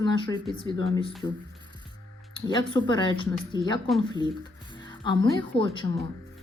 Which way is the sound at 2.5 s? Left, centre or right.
Centre.